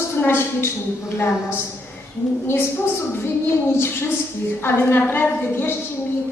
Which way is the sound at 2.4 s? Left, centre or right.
Left.